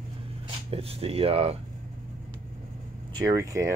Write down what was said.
It's the jerry can.